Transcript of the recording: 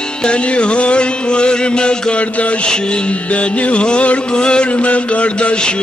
Beni hor görme kardeşim, beni hor görme kardeşim.